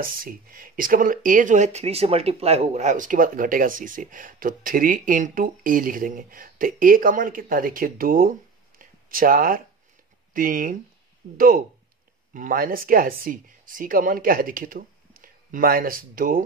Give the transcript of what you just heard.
सी। इसका मतलब ए जो है 3 से मल्टीप्लाई हो रहा है, उसके बाद घटेगा सी से, तो 3 इंटू ए लिख देंगे। तो ए का मान कितना देखिए 2 4 3 2 माइनस क्या है सी, सी का मान क्या है देखिए तो -2।